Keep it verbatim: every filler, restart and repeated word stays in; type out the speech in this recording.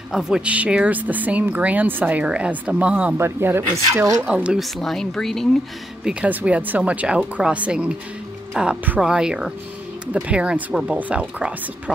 Of which shares the same grandsire as the mom, but yet it was still a loose line breeding because we had so much outcrossing uh, prior. The parents were both outcrossed.